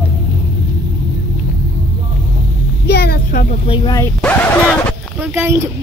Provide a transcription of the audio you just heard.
Yeah, that's probably right. Now, we're going to